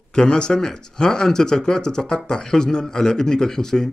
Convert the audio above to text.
كما سمعت، ها أنت تكاد تتقطع حزنا على ابنك الحسين.